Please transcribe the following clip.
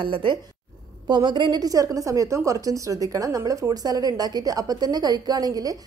നല്ലത്. പൊമഗ്രനേറ്റ് ചേർക്കുന്ന സമയത്തും കുറച്ചൊന്ന് ശ്രദ്ധിക്കണം. നമ്മൾ ഫ്രൂട്ട് സാലഡ് ഉണ്ടാക്കിയിട്ട് അപ്പം തന്നെ കഴിക്കുകയാണെങ്കിൽ